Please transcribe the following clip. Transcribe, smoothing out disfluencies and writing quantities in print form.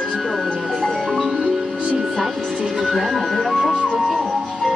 Growing everywhere. She decided to take her grandmother a fresh bouquet.